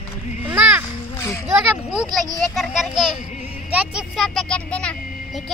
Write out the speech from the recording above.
अम्मा जो से भूख लगी है कर करके, जरा चिप्स का पैकेट देना। लेके।